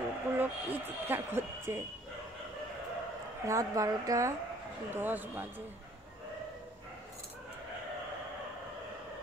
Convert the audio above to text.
লোকগুলো কি চিৎকার করছে। রাত 12টা 10 বাজে।